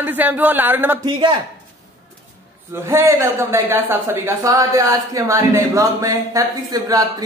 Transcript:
से वो लाल नमक ठीक है। So hey welcome back guys, आप सभी का स्वागत है आज के हमारे नए ब्लॉग में। हैप्पी शिवरात्रि।